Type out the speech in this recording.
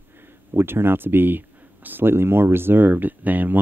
would turn out to be slightly more reserved than one